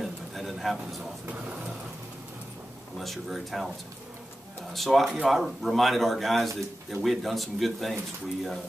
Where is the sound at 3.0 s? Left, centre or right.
Centre.